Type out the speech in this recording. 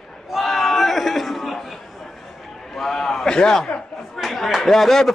What? Wow. Yeah. That's pretty great. Yeah, they have the